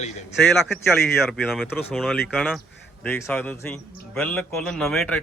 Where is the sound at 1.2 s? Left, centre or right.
Centre.